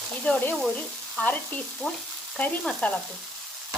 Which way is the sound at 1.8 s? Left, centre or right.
Centre.